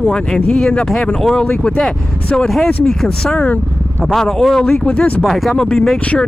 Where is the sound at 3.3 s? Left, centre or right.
Left.